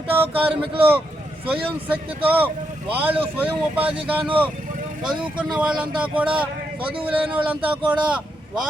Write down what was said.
Auto కార్మికులు స్వయం శక్తితో వాళ్ళు స్వయం ఉపాధిగాను చదువుకున్న వాళ్ళంతా కూడా, చదువు లేని వాళ్ళంతా కూడా.